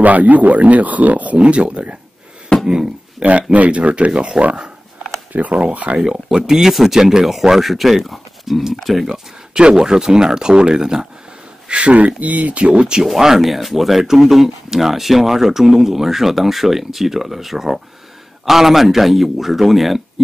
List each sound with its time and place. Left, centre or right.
0.0 s speech: right
2.6 s a sound: centre
3.5 s speech: right
6.5 s speech: centre
9.5 s speech: right
11.7 s speech: right
13.0 s speech: centre